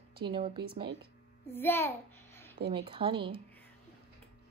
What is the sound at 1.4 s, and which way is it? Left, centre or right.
Speech, centre.